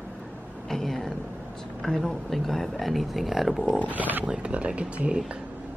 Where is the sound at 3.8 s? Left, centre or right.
Right.